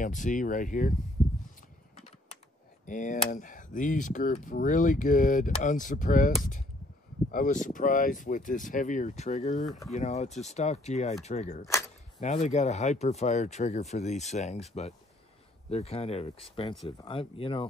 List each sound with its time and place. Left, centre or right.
0.0 s speech: left
2.9 s speech: left